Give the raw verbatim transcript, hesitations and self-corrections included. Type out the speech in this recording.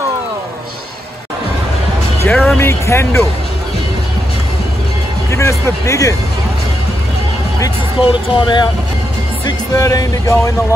Jeremy Kendall giving us the big one. Vix has called a timeout. six thirteen to go in the